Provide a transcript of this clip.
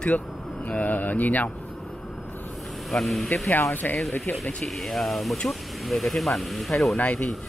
Thước như nhau. Còn tiếp theo em sẽ giới thiệu cho anh chị một chút về cái phiên bản thay đổi này. Thì